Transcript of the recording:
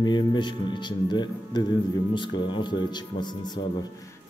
20-25 gün içinde dediğiniz gibi muskaların ortaya çıkmasını sağlar.